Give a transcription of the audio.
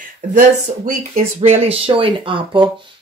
This week is really showing up.